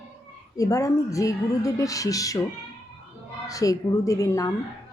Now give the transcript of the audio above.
এবার আমি যে গুরুদেবের শিষ্য, সেই গুরুদেবের নাম।